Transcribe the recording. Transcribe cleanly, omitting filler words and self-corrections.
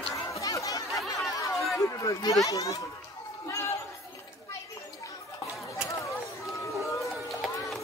Look at that unicorn.